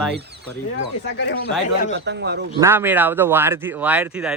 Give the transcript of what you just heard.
Light પરી block, light વાળી પતંગ વાળો. ના મેળ આવે તો વાયરથી.